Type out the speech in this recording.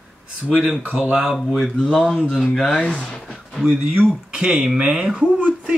Sweden collab with London, guys. With UK, man. Who would think?